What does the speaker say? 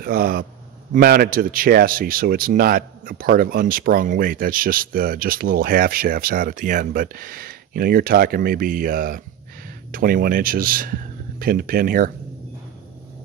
Mounted to the chassis, so it's not a part of unsprung weight. That's just little half shafts out at the end. But you know, you're talking maybe 21 inches pin to pin here.